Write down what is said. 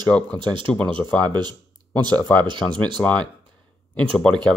Scope contains two bundles of fibres. One set of fibres transmits light into a body cavity.